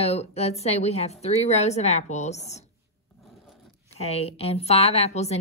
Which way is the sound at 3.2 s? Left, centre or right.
Centre.